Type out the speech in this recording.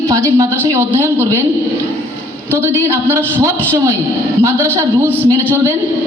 ফাজিল মাদ্রাসায় অধ্যয়ন করবেন ততদিন আপনারা সব সময় মাদ্রাসার রুলস মেনে চলবেন।